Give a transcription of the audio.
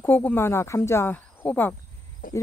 고구마나 감자, 호박.